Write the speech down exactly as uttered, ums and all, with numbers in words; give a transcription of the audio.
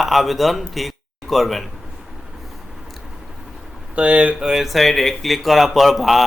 আবেদন ঠিক করবেন। তো এই ওয়েবসাইটে ক্লিক করার পর বা।